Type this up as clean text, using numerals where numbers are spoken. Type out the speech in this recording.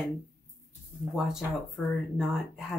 And watch out for not having